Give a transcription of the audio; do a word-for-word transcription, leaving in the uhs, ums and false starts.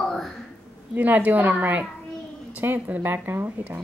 You're not doing them right. Chance in the background. What he doing?